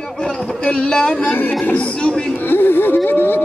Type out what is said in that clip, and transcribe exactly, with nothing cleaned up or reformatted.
إلا من يحس به.